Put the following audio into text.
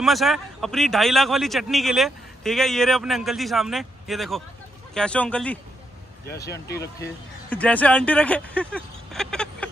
Famous है अपनी 2.5 लाख वाली चटनी के लिए, ठीक है। ये रहे अपने अंकल जी सामने, ये देखो। कैसे हो अंकल जी? जैसे आंटी रखे। जैसे आंटी रखे।